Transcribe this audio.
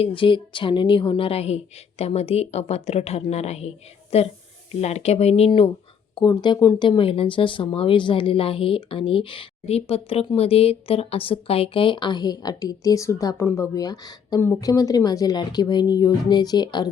जे छाननी होणार आहे त्यामध्ये अपात्र ठरणार आहे. तर लाडक्या बहिणींनो, कोणत्या कोणत्या महिलांचा समावेश झालेला आहे आणि परिपत्रकमध्ये तर असं काय काय आहे अटी, ते सुद्धा आपण बघूया. तर मुख्यमंत्री माझ्या लाडकी बहीण योजनेचे अर्ज.